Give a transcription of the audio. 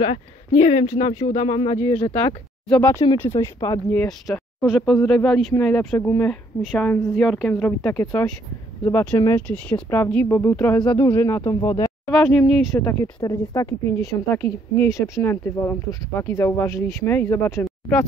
Nie wiem, czy nam się uda, mam nadzieję, że tak. Zobaczymy, czy coś wpadnie jeszcze. Tylko że pozrywaliśmy najlepsze gumy, musiałem z Jorkiem zrobić takie coś. Zobaczymy, czy się sprawdzi, bo był trochę za duży na tą wodę. Przeważnie mniejsze, takie 40, 50, mniejsze przynęty wolą tu szczupaki, zauważyliśmy i zobaczymy.